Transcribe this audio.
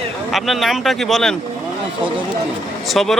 আপনার নামটা কি বলেন? সদরউদ্দিন। সবর।